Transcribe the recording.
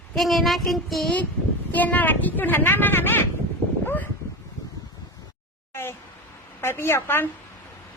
เตี้ยเงยหน้าขึ้นจีเตี้ยน่ารักที่จุนหันหน้ามาหาแม่ ไปหยอกกัน